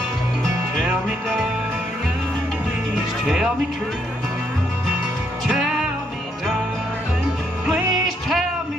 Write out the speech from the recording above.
Tell me, darling, please tell me true. Tell me, darling, please tell me.